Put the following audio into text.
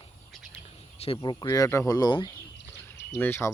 সেই প্রক্রিয়াটা হলো, আপনি।